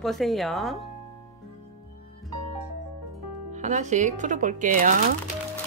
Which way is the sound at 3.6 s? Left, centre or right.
Centre.